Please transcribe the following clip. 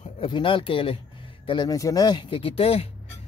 El final que les mencioné, que quité.